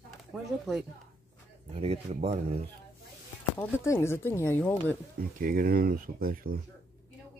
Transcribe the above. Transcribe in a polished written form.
Where's your plate? How to get to the bottom of this? Hold the thing. There's a thing here. You hold it. Okay, get it in this spatula.